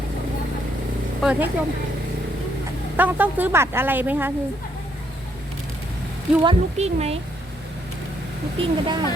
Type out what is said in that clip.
เปิดให้ชม ต้องซื้อบัตรอะไรไหมคะคือ you want looking ไหม looking ก็ได้